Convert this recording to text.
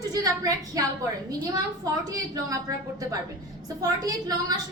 যদি আপনারা খেয়াল করেন, মিনিমাম 48 লং আপনারা পড়তে পারবেন। সো 48 লং আসলে।